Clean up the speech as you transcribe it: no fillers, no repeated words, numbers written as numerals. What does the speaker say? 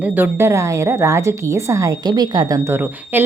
ದೊಡ್ಡರಾಯರ ರಾಜಕೀಯ ಸಹಾಯಕ್ಕೆ ಬೇಕಾದಂಥವರು.